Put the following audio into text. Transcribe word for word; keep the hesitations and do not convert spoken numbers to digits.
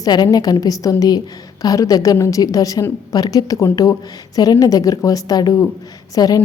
శరణ్య కనిపిస్తుంది. కారు దగ్గర నుంచి దర్శన్ పరిగెత్తుకుంటూ శరణ్య దగ్గరకు వస్తాడు. శరణ్య.